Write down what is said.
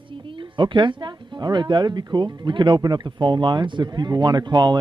CDs. Okay. Stuff. All right, that'd be cool. We can open up the phone lines if people want to call.